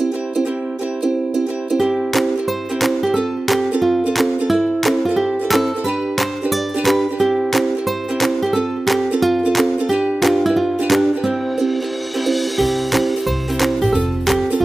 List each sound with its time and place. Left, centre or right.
1.7 s music: centre
4.2 s music: centre
6.8 s music: centre
9.5 s music: centre